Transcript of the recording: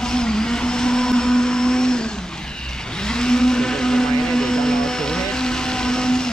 Sử dụng cái máy này để cho nó xuống hết.